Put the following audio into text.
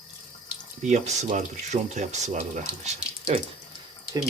Bir yapısı vardır. Conta yapısı vardır arkadaşlar. Evet.